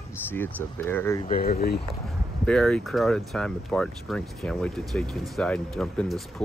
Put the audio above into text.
You see, it's a very, very, very crowded time at Barton Springs. Can't wait to take you inside and jump in this pool.